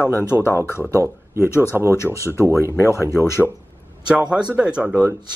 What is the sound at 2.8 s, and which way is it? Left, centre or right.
Speech, left.